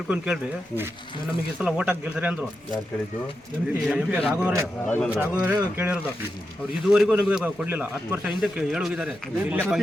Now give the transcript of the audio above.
ಕೇಳ್ರಿ, ನೀವು ನಮಗೆ ಈ ಸಲ ಓಟ್ ಹಾಕಿ ಗೆಲ್ಸ್ರಿ ಅಂದ್ರು. ಯಾರು ಕೇಳಿದ್ದು? MP ರಾಘವರೇ ಕೇಳಿರೋದು. ಅವ್ರು ಇದುವರೆಗೂ ನಿಮಗೆ ಕೊಡಲಿಲ್ಲ. 10 ವರ್ಷ ಹಿಂದೆ ಹೇಳೋಗಿದ್ದಾರೆ ಇಲ್ಲೇ.